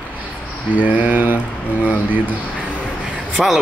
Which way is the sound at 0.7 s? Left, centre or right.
Right.